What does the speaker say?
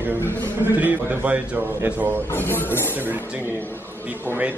지금 트립 어드바이저에서 음식점 1등인 미포메이드.